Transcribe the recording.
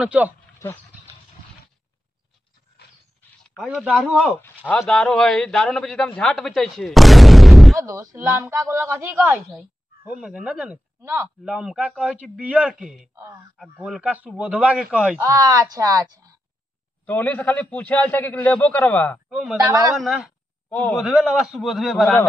चो। भाई वो दारू हो। हां दारू है, दारू न बेची त हम झाट बेचै छी। ओ दोस्त लमका गोला कथी कहै छै? हो मजे न जाने। न लमका कहै छी बियर के आ गोलका सुबोधवा के कहै छै। अच्छा अच्छा। तो ओनी से खाली पूछे आयल छै कि लेबो करबा। ओ मजे लावा ना सुबोधवे लावा, सुबोधवे बरांडा।